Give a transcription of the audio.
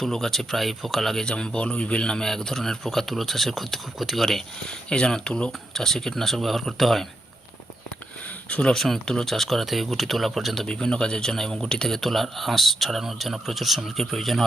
তুলো গাছে প্রায়ই পোকা লাগে, যেমন বল উইভিল নামে এক ধরনের পোকা তুলো চাষের খুব ক্ষতি করে। এই জন্য তুলো চাষে কীটনাশক ব্যবহার করতে হয়। সুলভ শ্রমিক তুলো চাষ করা থেকে গুটি তোলা পর্যন্ত বিভিন্ন কাজের জন্য এবং গুটি থেকে তোলার আঁশ ছাড়ানোর জন্য প্রচুর শ্রমিকের প্রয়োজন হয়।